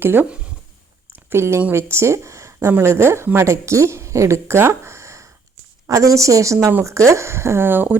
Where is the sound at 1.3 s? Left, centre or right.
Right.